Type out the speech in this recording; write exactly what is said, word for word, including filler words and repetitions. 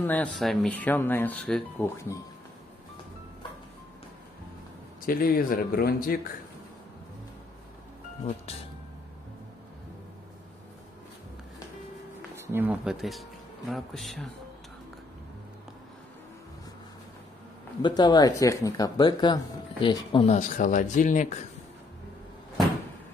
Совмещенная с кухней. Телевизор Грундиг. Вот. Сниму в этой ракурсе. Так. Бытовая техника Бека. Здесь у нас холодильник.